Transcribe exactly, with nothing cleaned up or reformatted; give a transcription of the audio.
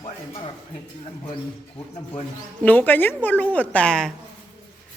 บ่ได้มาเฮ็ดน้ำเพิ่นขุดน้ำเพิ่น หนูก็ยังบ่รู้ตา